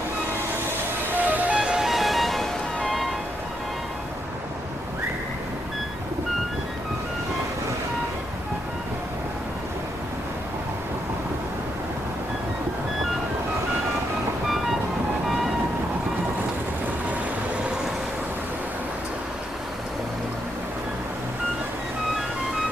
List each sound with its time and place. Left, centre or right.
1.1 s music: right
1.5 s music: centre
15.2 s vehicle: centre